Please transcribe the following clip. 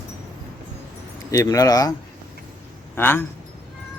อิ่มแล้วเหรอ ฮะ?